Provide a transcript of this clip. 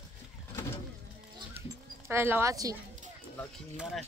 Đây lẩu á chị. Lẩu chín này.